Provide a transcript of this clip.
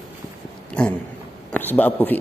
Kan? Sebab apa?